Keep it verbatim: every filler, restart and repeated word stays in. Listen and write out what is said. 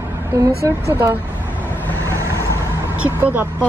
너무 슬프다. 기껏 아빠.